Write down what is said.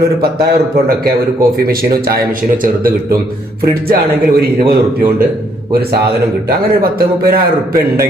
ഒരു 10,000 റുപ്യ കൊണ്ടൊക്കെ ഒരു കോഫി മെഷീനോ ചായ മെഷീനോ ചെറുത് കിട്ടും. ഫ്രിഡ്ജ് ആണെങ്കിൽ ഒരു 20 റുപ്യ കൊണ്ട് ഒരു സാധനം കിട്ടും. അങ്ങനെ ഒരു 10-30,000 റുപ്യ ഉണ്ടെങ്കിൽ.